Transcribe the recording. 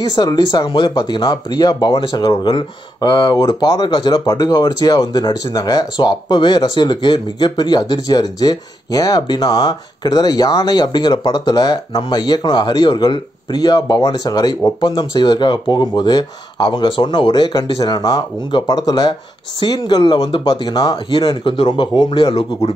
Teaser release ஆகும்போதே பார்த்தீங்கன்னா பிரியா பவானி சங்கர் அவர்கள் ஒரு பாடல் காட்சியில் படுகவர்ச்சியாக வந்து நடிச்சிருந்தாங்க. ஸோ அப்போவே ரசிகர்களுக்கு மிகப்பெரிய அதிர்ச்சியாக இருந்துச்சு. ஏன் அப்படின்னா கிட்டத்தட்ட யானை அப்படிங்கிற படத்தில் நம்ம இயக்குனர் ஹரி அவர்கள் பிரியா பவானி சங்கரை ஒப்பந்தம் செய்வதற்காக போகும்போது அவங்க சொன்ன ஒரே கண்டிஷன் என்னன்னா, உங்கள் படத்தில் சீன்களில் வந்து பார்த்தீங்கன்னா ஹீரோயினுக்கு வந்து ரொம்ப ஹோம்லியாக லுக்கு.